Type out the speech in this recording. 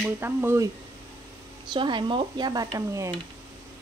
80. Số 21 giá 300.000.